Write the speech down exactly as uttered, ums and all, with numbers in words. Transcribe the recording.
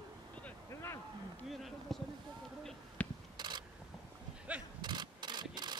Tú ya va a salir, cabrón.